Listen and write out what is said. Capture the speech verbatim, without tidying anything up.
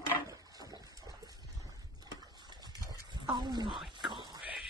Oh my gosh.